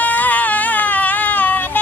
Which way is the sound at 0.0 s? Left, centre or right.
Centre.